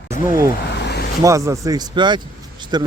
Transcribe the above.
Знову Mazda CX-5.